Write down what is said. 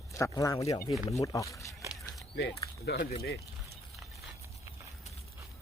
จับข้างล่างไว้เดี๋ยวพี่เดี๋ยวมันมุดออก นี่นอนอยู่นี่